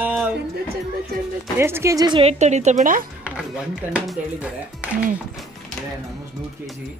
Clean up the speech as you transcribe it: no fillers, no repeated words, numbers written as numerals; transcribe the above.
ಎಷ್ಟು kgs wait ತಡೀತಾ ಬೇಡ? 1 ton ಅಂತ ಹೇಳಿದ್ದಾರೆ. Almost 100 kg.